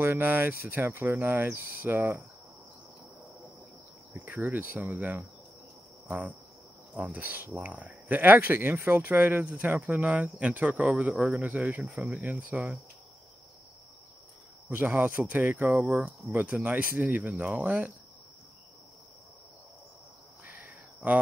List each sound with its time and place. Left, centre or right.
0.0 s speech: right
4.1 s speech: right
6.0 s cricket: right
7.0 s speech: right; by 12.7 s centre
15.0 s speech: right
15.7 s speech: centre
20.4 s a sound: right